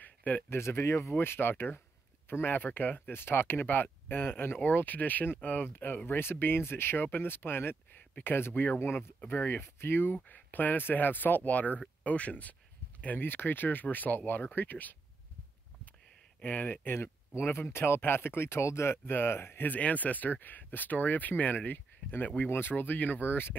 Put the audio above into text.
That there's a video of a witch doctor from Africa that's talking about an oral tradition of a race of beings that show up in this planet because we are one of very few planets that have saltwater oceans. And these creatures were saltwater creatures. And one of them telepathically told his ancestor the story of humanity and that we once ruled the universe.